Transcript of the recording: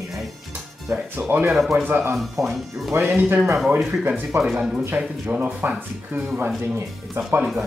Right? Right, so all the other points are on point. What you need to remember with the frequency polygon, don't try to draw no fancy curve and thing here. It's a polygon.